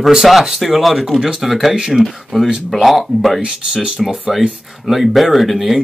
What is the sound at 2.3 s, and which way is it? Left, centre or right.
Speech, left.